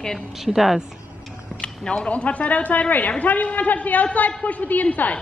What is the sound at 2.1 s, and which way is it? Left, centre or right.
A woman's voice, left.